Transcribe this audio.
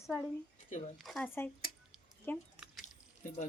વાળી આ સાઈડ કેમ?